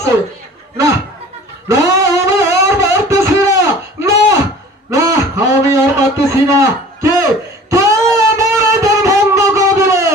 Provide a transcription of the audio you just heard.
না না, আমি আর পারতেছি না, না না, আমি আর পারতেছি না। কে কে আমার ধ্যান ভঙ্গ করে দিল?